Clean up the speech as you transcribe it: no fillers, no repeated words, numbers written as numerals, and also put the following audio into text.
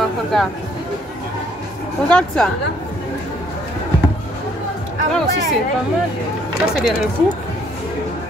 Regarde. Regarde ça. Là aussi, c'est pas mal. Ça, c'est des Reebok.